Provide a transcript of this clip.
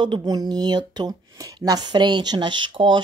Todo bonito, na frente, nas costas.